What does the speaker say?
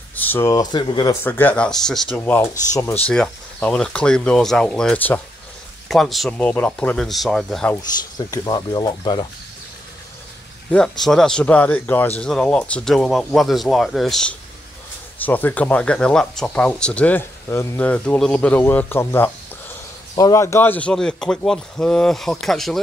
So I think we're going to forget that system while summer's here. I'm going to clean those out later. Plant some more, but I'll put them inside the house. I think it might be a lot better. Yep, so that's about it, guys. There's not a lot to do when weather's like this. So I think I might get my laptop out today and do a little bit of work on that. Alright, guys, it's only a quick one. I'll catch you later.